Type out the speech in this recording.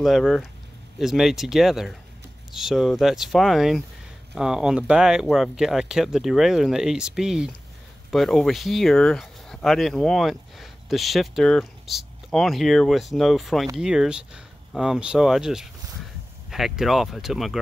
Lever is made together, so that's fine on the back where I kept the derailleur in the 8-speed, but over here I didn't want the shifter on here with no front gears, so I just hacked it off. I took my